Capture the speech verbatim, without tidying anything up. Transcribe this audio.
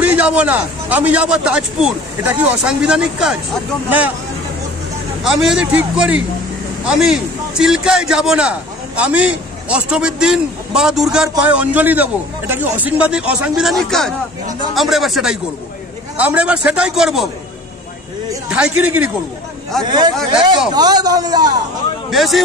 যাব না, আমি যাব তাজপুর, এটা কি অসাংবিধানিক কাজ? না। আমি যদি ঠিক করি আমি চিল্কায় যাব না, আমি অষ্টমীর দিন মা দুর্গার পায়ে অঞ্জলি দেবো, এটা কি অসাংবিধানিক অসাংবিধানিক কাজ? আমরা এবার সেটাই করব, আমরা এবার সেটাই করব, ঢাইকিরিকিরি করবো একদম বেশি।